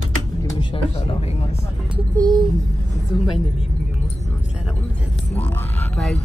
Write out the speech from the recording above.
Die Michelle schaut auch irgendwas. So, meine Lieben, wir mussten uns leider umsetzen, weil